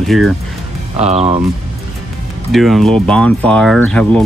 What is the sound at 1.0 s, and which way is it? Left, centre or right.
Speech, centre.